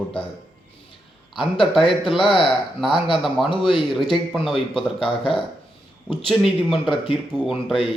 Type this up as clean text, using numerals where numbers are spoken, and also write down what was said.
போட்டார். அந்த டயத்தில் நாங்கள் அந்த மனுவை ரிஜெக்ட் பண்ண வைப்பதற்காக உச்ச நீதிமன்ற தீர்ப்பு ஒன்றை.